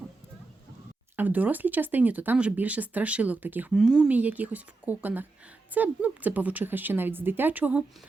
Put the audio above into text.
А в дорослій частині то там вже більше страшилок, таких мумій якихось в коконах. Це павучиха ще навіть з дитячого.